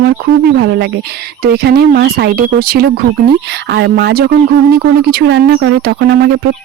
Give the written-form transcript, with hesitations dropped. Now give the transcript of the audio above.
আমার খুবই ভালো লাগে। তো এখানে মা সাইডে করছিল ঘুগনি, আর মা যখন ঘুগনি কোনো কিছু রান্না করে তখন আমাকে।